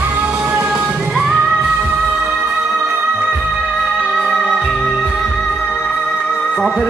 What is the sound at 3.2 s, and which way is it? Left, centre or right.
Music, centre.